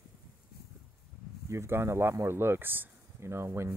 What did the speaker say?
You've gotten a lot more looks, you know, when